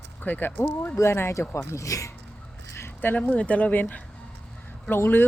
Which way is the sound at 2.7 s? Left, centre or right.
Left.